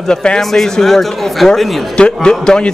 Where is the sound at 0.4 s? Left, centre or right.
Centre.